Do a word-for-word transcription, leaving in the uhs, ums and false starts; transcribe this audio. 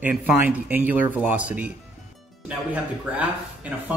And find the angular velocity. Now we have the graph and a function.